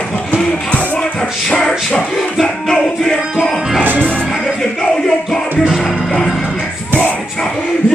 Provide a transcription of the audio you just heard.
I want a church that knows their God. And if you know your God, you shall not exploit.